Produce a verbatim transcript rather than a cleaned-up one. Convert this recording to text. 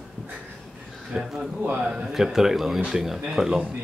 Cataract the only thing, uh, quite long.